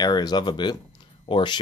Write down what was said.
areas of a boot or shoe.